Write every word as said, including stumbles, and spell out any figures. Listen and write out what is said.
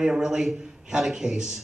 Really had a case.